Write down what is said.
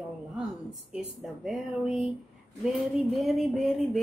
Lungs is the very, very, very, very,